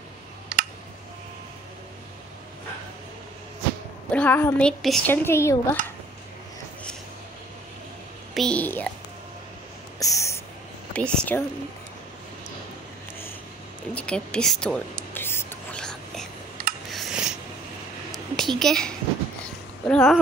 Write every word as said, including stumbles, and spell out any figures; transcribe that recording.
और हाँ, हमें एक पिस्टन चाहिए होगा। पी पिस्टन, ठीक है, पिस्तौल पिस्तौल ठीक है। और हाँ।